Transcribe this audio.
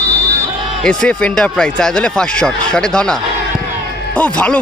SF enterprise তাই দলে first shot, শটে ধনা। ও ভালো।